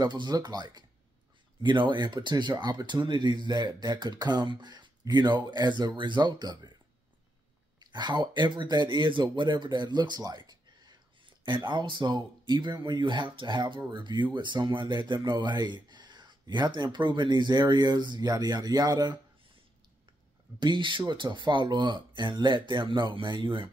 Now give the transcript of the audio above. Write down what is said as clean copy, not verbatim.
Levels look like, and potential opportunities that could come, as a result of it. However that is or whatever that looks like. And also, even when you have to have a review with someone, let them know, hey, you have to improve in these areas, yada, yada, yada. Be sure to follow up and let them know, man, you